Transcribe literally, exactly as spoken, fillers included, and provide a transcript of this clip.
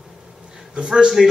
The first needle.